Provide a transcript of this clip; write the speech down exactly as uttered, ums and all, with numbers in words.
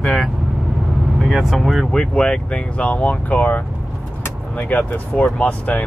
There, they got some weird wigwag things on one car, and they got this Ford Mustang.